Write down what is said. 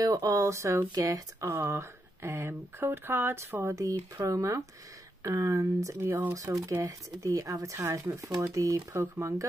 We also get our code cards for the promo, and we also get the advertisement for the Pokemon Go.